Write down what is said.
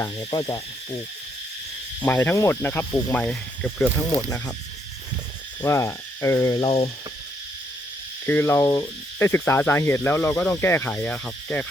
างก็จะปลูก ใหม่ทั้งหมดนะครับ ปลูกใหม่เกือบๆทั้งหมดนะครับ ว่าเรา คือเราได้ศึกษาสาเหตุแล้วเราก็ต้องแก้ไขอะครับ แก้ไข